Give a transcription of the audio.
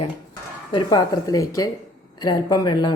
ഒരു പാത്രത്തിലേക്ക് ഒരല്പം വെള്ളം.